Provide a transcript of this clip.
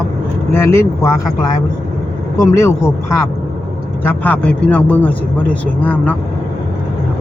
แล่นเลนขวาคักหลาย ความเร็วโหบภาพ จับภาพให้พี่น้องเบิ่งอาจสิบ่ได้สวยงามเนาะ